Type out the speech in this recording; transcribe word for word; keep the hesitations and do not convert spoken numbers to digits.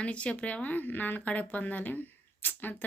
ఇచ్చే ప్రేమ నాన్న కాడే పొందాలి. అంత.